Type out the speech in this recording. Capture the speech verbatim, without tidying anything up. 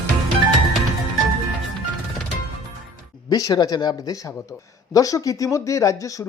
বিশ্ব রচনায় আপনাদের স্বাগত। দর্শক, ইতিমধ্যে রাজ্য শুরু।